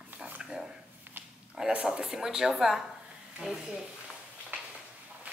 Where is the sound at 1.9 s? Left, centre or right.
Centre.